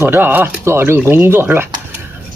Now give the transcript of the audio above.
口罩啊，做好这个工作是吧？